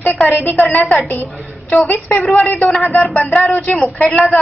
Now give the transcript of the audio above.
खरेदी करण्यासाठी 24 फेब्रुवारी 2015 रोजी मुखेडला.